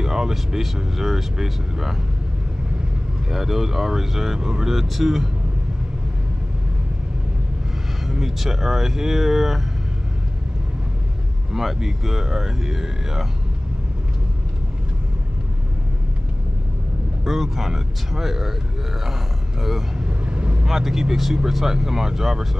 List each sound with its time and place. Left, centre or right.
0.0 s speech: centre
3.3 s speech: centre
4.7 s speech: centre
8.1 s speech: centre
11.5 s speech: centre
17.2 s speech: centre
20.1 s vehicle: right
20.6 s speech: centre